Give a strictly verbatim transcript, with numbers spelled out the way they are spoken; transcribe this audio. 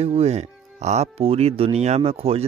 हुए हैं। आप पूरी दुनिया में खोज।